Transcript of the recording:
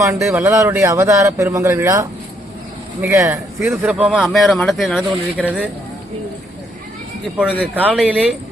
ஆண்டு வள்ளலாருடைய அவதார பெருமங்கல விழா மிக சீரும் சிறப்பாக அம்மையார் மடத்தில் நடந்து கொண்டிருக்கிறது. இப்பொழுது காலையிலே